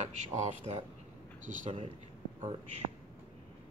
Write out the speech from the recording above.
Off that systemic arch.